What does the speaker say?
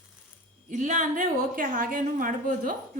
ಇಲ್ಲ ಅಂದರೆ ಓಕೆ, ಹಾಗೇನೂ ಮಾಡ್ಬೋದು.